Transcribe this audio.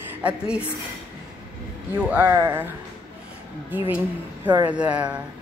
At least you are giving her the